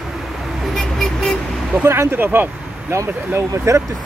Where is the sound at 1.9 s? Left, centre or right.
Right.